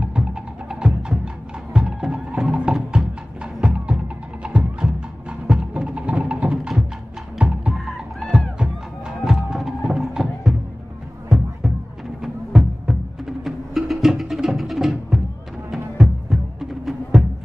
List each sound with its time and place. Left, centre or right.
0.0 s music: centre
12.2 s music: centre